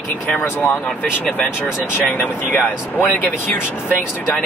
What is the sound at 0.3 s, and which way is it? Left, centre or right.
Speech, left.